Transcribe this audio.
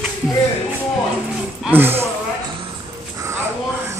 Yeah, who won? I won, right? I won.